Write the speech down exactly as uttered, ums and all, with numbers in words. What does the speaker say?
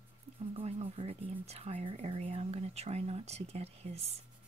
I'm going over the entire area. I'm gonna try not to get his